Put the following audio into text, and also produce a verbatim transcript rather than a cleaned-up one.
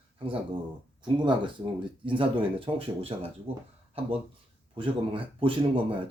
항상 그 궁금한 거 있으면 우리 인사동에 있는 청옥시에 오셔가지고 한번 보시는, 보시는 것만 해도.